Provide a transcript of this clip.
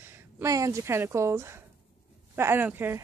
My hands are kind of cold, but I don't care.